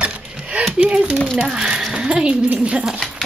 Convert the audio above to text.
Here's Nina. Hi, Nina.